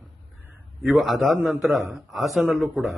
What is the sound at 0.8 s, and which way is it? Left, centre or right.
A man's voice, centre.